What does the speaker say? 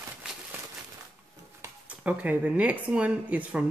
Okay, the next one is from